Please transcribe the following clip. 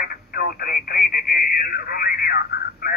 233 Division, Romania.